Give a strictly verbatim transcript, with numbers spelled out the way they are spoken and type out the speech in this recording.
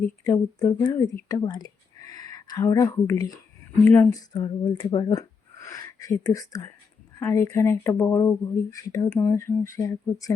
দিকটা উত্তরপাড়া, ওই দিকটা বালি, হাওড়া হুগলি মিলনস্থল বলতে পারো, সেতুস্থল। আর এখানে একটা বড় ঘড়ি, সেটাও তোমাদের সঙ্গে শেয়ার করছিলাম।